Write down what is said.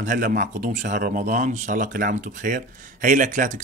هلا مع قدوم شهر رمضان، ان شاء الله كل عام وأنتم بخير. هي الأكلات.